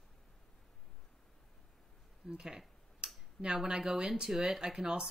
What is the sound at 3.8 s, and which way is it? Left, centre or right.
Speech, centre.